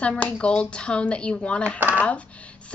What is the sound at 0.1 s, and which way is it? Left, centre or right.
A woman's voice, left.